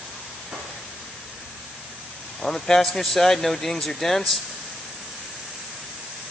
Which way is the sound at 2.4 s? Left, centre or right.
Centre.